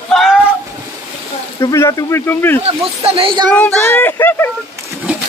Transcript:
तुम भी जा, तुम भी, तुम भी। मुझसे नहीं जाता। तुम भी।